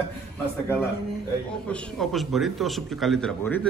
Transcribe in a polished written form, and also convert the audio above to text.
Να είστε καλά. Ναι, ναι. Όπως μπορείτε, όσο πιο καλύτερα μπορείτε.